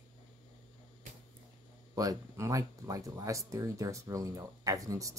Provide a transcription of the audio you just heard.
But like the last theory, there's really no evidence.